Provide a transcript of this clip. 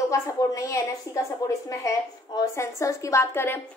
का सपोर्ट नहीं है, NFC का सपोर्ट इसमें है। और सेंसर्स की बात करें।